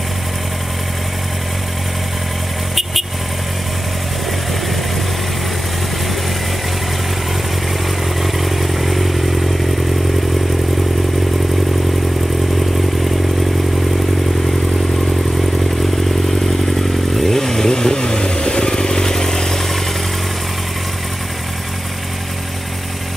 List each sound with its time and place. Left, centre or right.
2.7 s vehicle: centre
8.2 s vehicle: centre
16.7 s motorcycle: centre